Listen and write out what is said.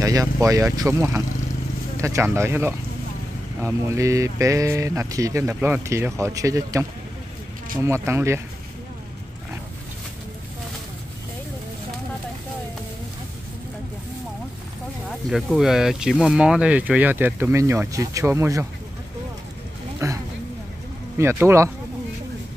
Giờ bò giờ chúa mua hàng ta chẳng đợi hết lộ à mua đi bé là thì đến đập lo thì họ chơi cho chống mua tăng liền rồi cô chỉ mua mó đây chủ yếu thì tụi mình nhỏ chỉ cho mua rồi mình nhỏ tú lo.